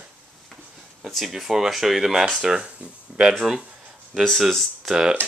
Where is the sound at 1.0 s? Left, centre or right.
Centre.